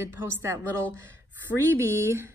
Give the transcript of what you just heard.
Did post that little freebie.